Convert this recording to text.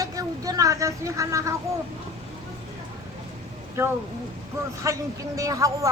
운전 아저씨 하나 하고 저 그 사진 찍네 하고.